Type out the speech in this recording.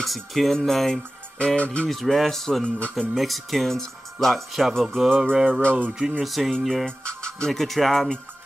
Mexican name, and he's wrestling with the Mexicans like Chavo Guerrero Jr. Sr. You could try me.